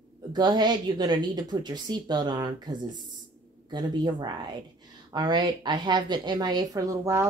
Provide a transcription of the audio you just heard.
Go ahead, you're going to need to put your seatbelt on because it's going to be a ride. All right, I have been MIA for a little while.